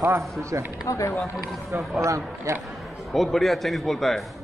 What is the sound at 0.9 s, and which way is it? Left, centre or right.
Speech, left.